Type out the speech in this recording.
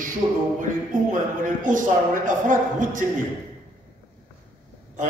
للشعوب وللأمم وللأسر وللأفراد هو التنمية.